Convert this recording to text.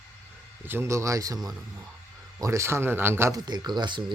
이 정도가 있으면은 뭐 올해 산은 안 가도 될 것 같습니다.